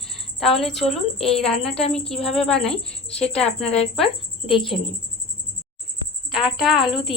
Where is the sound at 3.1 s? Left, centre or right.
Centre.